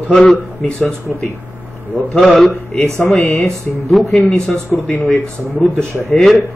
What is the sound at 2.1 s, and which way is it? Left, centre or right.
A man's voice, centre.